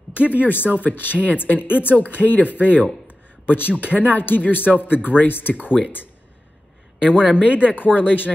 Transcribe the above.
Give yourself a chance, and it's okay to fail, but you cannot give yourself the grace to quit. And when I made that correlation,